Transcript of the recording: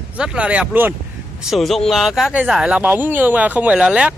Rất là đẹp luôn. Sử dụng các cái giải là bóng nhưng mà không phải là led.